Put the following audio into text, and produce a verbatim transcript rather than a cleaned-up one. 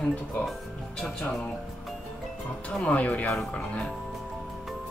辺とかチャチャの頭よりあるからね。